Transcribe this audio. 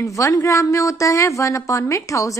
1 ग्राम में होता है 1 अपॉन में 1000।